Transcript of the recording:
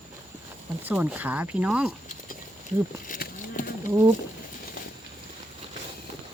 มันส่วนขาพี่น้อง อึบ อึบ